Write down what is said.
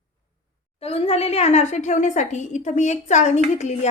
तळून झालेले अनारसे ठेवण्यासाठी इथं मी एक चाळणी घेतलेली.